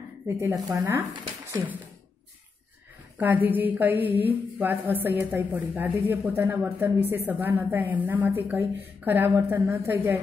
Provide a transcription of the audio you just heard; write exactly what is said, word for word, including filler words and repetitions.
રીતે લખવાના છે. ગાંધીજી કઈ વાત અસહ્ય થઈ પડી? ગાંધીજીએ પોતાના વર્તન વિશે સભાન હતા. એમનામાંથી કંઈ ખરાબ વર્તન ન થઈ જાય.